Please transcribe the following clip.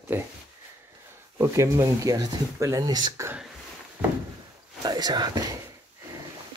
Ettei oikein mönkiä sit hyppelee niskaan. Ai saateri.